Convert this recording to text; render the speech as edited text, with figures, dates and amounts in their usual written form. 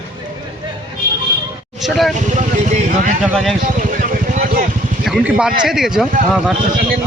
সেটা এখন কি বাড়ছে এদিকে জল? হ্যাঁ, বাড়ছে।